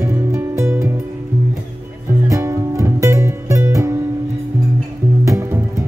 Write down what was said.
(no speech)